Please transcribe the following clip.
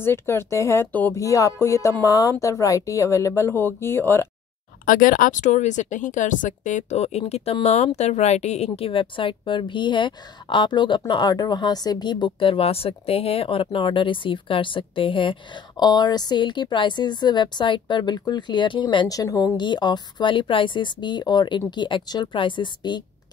Visit करते हैं तो भी आपको ये तमाम तर वैरायटी अवेलेबल होगी। और अगर आप स्टोर विज़िट नहीं कर सकते तो इनकी तमाम तर वैरायटी इनकी वेबसाइट पर भी है। आप लोग अपना ऑर्डर वहां से भी बुक करवा सकते हैं और अपना ऑर्डर रिसीव कर सकते हैं। और सेल की प्राइसेस वेबसाइट पर बिल्कुल क्लियरली मेंशन होंगी, ऑफ वाली प्राइसेस भी और इनकी एक्चुअल प्राइसेस भी।